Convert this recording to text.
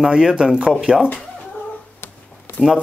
Na jeden kopia. Na